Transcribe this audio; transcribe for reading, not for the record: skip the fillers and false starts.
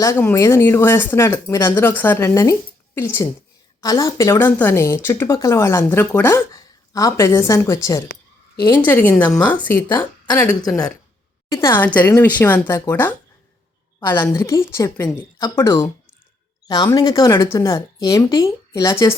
ఇలాగ మీద నీళ్లు పోయేస్తున్నాడు, మీరందరూ ఒకసారి రండి అని పిలిచింది. అలా పిలవడంతోనే చుట్టుపక్కల వాళ్ళందరూ కూడా ఆ ప్రదేశానికి వచ్చారు. ఏం జరిగిందమ్మా సీత అని అడుగుతున్నారు. సీత జరిగిన విషయం అంతా కూడా వాళ్ళందరికీ చెప్పింది. అప్పుడు రామలింగ కవిని అడుగుతున్నారు, ఏమిటి ఇలా చేస్తున్నారు?